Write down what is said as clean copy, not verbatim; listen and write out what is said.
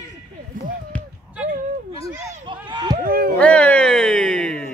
Hey!